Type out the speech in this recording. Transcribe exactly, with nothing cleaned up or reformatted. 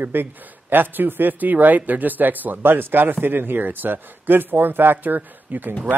Your big F two fifty, right? They're just excellent, but it's gotta fit in here. It's a good form factor. You can grab